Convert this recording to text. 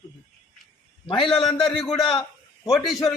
మహిళలందరినీ కూడా కోటీశ్వరులు.